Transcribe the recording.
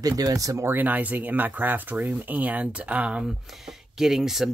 Been doing some organizing in my craft room and getting some